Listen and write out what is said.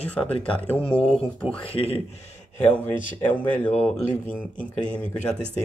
De fabricar, eu morro porque realmente é o melhor leave-in em creme que eu já testei.